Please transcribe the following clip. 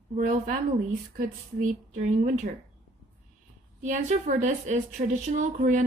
royal families could sleep during winter? The answer for this is traditional Korean